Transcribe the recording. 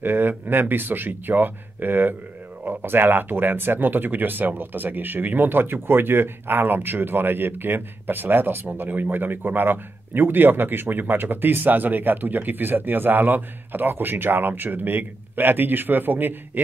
nem biztosítja az ellátórendszert. Mondhatjuk, hogy összeomlott az egészségügy. Mondhatjuk, hogy államcsőd van egyébként. Persze lehet azt mondani, hogy majd amikor már a nyugdíjaknak is mondjuk már csak a 10%-át tudja kifizetni az állam, hát akkor sincs államcsőd még. Lehet így is fölfogni. Én